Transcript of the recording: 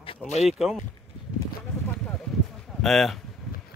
Calma aí, calma. É.